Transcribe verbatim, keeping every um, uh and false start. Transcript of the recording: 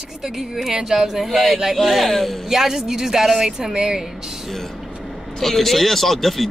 She can still give you hand jobs and head, like, like yeah. Yeah, just you just gotta wait till marriage. Yeah. So okay, so yeah, so I'll definitely.